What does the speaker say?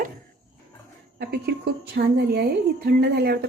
आपली खीर खूप छान झाली आहे. ही थंड झाल्यावर तर.